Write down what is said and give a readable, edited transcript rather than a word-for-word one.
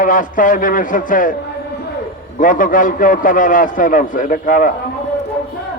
রাস্তায় নেমে এসেছে, গতকালকেও তারা রাস্তায় নামছে। এটা কারা?